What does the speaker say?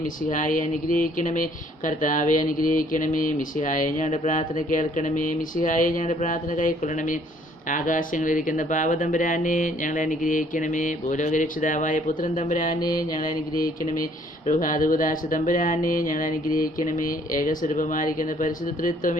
മിശിഹായെ അനുഗ്രഹിക്കണമേ. കർത്താവെ അനുഗ്രഹിക്കണമേ. മിശിഹായെ ഞങ്ങളുടെ പ്രാർത്ഥന കേൾക്കണമേ. മിശിഹായെ ഞങ്ങളുടെ പ്രാർത്ഥന കൈക്കൊള്ളണമേ. ആകാശങ്ങളിലിരിക്കുന്ന പാപതമ്പുരാനെ ഞങ്ങളെ അനുഗ്രഹിക്കണമേ. ഭൂലോകരക്ഷിതാവായ പുത്രൻ തമ്പുരാനെ ഞങ്ങളെ അനുഗ്രഹിക്കണമേ. റുഹാദുദാശ തമ്പുരാനെ ഞങ്ങളെ അനുഗ്രഹിക്കണമേ. ഏകസ്വരൂപമായിരിക്കുന്ന പരിശുദ്ധ ത്രിത്വമേ.